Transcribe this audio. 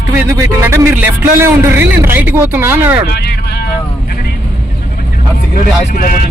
ఎందుకు పెట్టిందంటే మీరు లెఫ్ట్ లోనే ఉండుర్రి, నేను రైట్కి పోతున్నా అన్నాడు. సిగరెట్ యాష్ కింద.